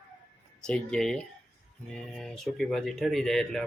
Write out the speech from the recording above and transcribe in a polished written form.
જગ્યાએ. ને સૂકી ભાજી ઠરી જાય એટલે.